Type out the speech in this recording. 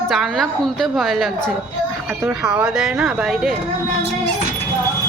জানলা খুলতে ভয় লাগছে, এত হাওয়া দেয় না বাইরে।